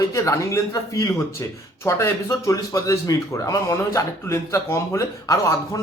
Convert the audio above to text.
যে running লেন্থটা feel হচ্ছে, 6টা এপিসোড 40-45 মিনিট করে। আমার মনে হয়েছে আরেকটু লেন্থটা কম হলে আরো আধ ঘন্টা।